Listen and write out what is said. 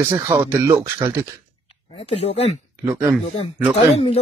Ese ja' o te lok' xkaltik. Te lok'em. Lok'em. Lok'em. Lok'em.